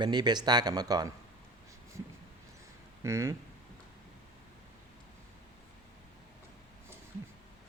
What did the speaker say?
นนี่เบสต้ากลับมาก่อน หืม